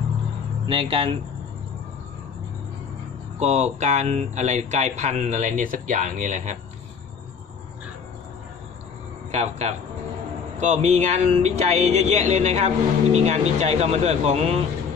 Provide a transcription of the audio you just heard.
ในการ ก่อการอะไรกลายพันธุ์อะไรเนี่ยสักอย่างนี่แหละครับ ครับครับ ก็มีงานวิจัยเยอะแยะเลยนะครับ มีงานวิจัยเข้ามาด้วยของ